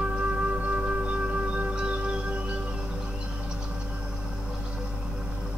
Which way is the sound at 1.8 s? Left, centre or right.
Right.